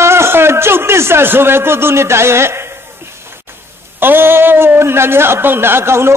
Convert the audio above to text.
ကျုပ်သစ္စာဆိုပဲ ကိုသူနှစ်တာရဲ့။ အိုး နတ်များအပေါင်း နတ်အကောင်တို့။